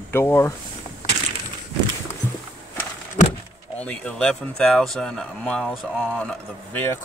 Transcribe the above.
Door. Only 11,000 miles on the vehicle.